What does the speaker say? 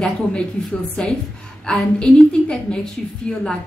That will make you feel safe. And anything that makes you feel like